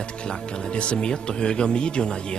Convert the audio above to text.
Klackarna decimeterhöga och midjorna.